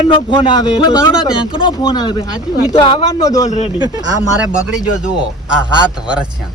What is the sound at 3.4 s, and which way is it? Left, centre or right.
Speech, left.